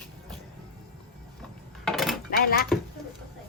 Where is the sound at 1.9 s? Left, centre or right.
Centre.